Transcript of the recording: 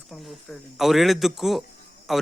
ಹೋಗ್ತಾ ಇದ್ದೀನಿ. ಅವ್ರು ಹೇಳಿದ್ದಕ್ಕೂ.